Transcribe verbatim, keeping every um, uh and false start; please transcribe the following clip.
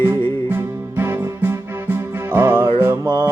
ஆழமா.